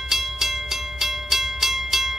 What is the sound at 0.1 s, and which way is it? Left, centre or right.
Music, centre.